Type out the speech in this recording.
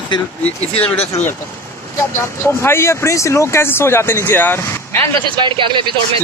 इसी से वीडियो शुरू करता हूँ। ओ भाई ये प्रिंस, लोग कैसे सो जाते नीचे यार। Man versus wild के अगले एपिसोड में।